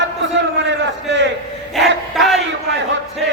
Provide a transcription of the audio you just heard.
মুসলমানের রাষ্ট্রে একটাই উপায় হচ্ছে।